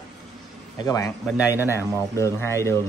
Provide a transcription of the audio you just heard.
Đây các bạn, bên đây nữa nè, một đường, hai đường.